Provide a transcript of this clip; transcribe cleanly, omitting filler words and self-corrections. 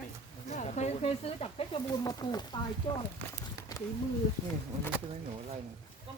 เนี่ยเคยซื้อจากเพชรบูรณ์มาปลูกตายจ้อย ฝีมือ นี่วันนี้ใช่ไหมหนูอะไรเนี่ย